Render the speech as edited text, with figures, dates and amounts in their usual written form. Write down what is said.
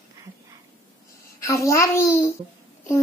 Hari-hari.